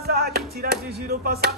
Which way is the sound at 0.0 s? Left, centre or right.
Right.